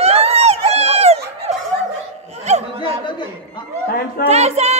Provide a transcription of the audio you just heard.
Oh my God! Time's up! Time's up!